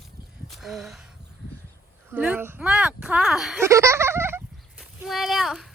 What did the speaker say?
ลึกมากค่ะ เมื่อยแล้ว